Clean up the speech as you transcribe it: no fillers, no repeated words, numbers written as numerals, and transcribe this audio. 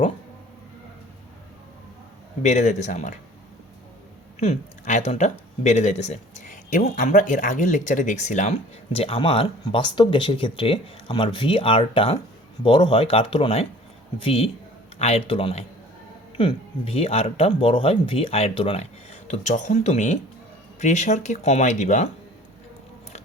বেড়ে যাইতেছে আমার, আয়তনটা বেড়ে যাইতেছে। এবং আমরা এর আগের লেকচারে দেখছিলাম যে আমার বাস্তব গ্যাসের ক্ষেত্রে আমার ভি আরটা বড় হয় কার তুলনায়? ভি আয়ের তুলনায়। ভি আরটা বড় হয় ভি আয়ের তুলনায়। তো যখন তুমি প্রেশারকে কমাই দিবা।